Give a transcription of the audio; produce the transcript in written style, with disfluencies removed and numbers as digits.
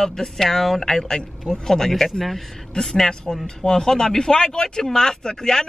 The sound. Hold on, you guys. Snaps. The snaps. Hold on. Before I go into Mazda, because y'all